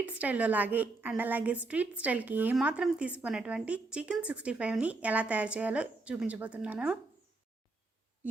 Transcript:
స్టైల్లో లాగే అండ్ అలాగే స్ట్రీట్ స్టైల్కి ఏమాత్రం తీసుకున్నటువంటి చికెన్ 65ని ఎలా తయారు చేయాలో చూపించబోతున్నాను.